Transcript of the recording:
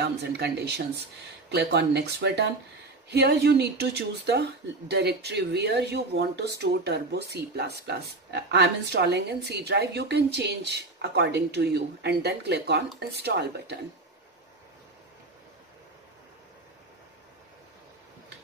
Terms and conditions. Click on next button. Here you need to choose the directory where you want to store Turbo C++. I'm installing in C drive. You can change according to you and then click on install button.